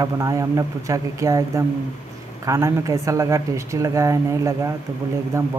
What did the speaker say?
बनाए। हमने पूछा कि क्या एकदम खाना में कैसा लगा, टेस्टी लगा या नहीं लगा, तो बोले एकदम।